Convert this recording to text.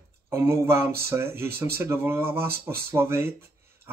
Omlouvám se, že jsem si dovolila vás oslovit.